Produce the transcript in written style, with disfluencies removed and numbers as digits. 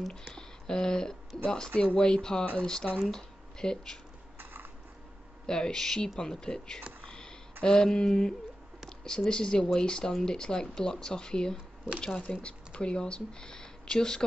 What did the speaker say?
That's the away part of the stand pitch. There is sheep on the pitch. So this is the away stand. It's like blocked off here, which I think is pretty awesome. Just got